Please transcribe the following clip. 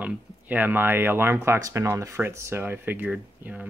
Yeah, my alarm clock's been on the fritz, so I figured, you know, I